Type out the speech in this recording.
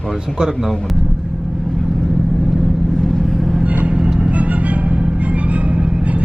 아, 손가락 나온 건.